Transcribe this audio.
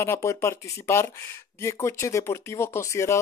Van a poder participar 10 coches deportivos considerados.